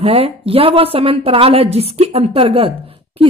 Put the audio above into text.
है, यह वह समांतराल है जिसके अंतर्गत।